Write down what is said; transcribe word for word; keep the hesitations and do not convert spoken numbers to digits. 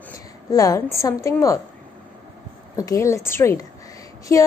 Learn something more. Okay, let's read. Here.